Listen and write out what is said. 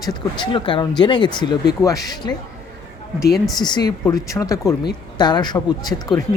উচ্ছেদ করছিল, কারণ জেনে গেছিল বেকু আসলে ডিএনসিসির পরিচ্ছন্নতা কর্মী তারা সব উচ্ছেদ করে।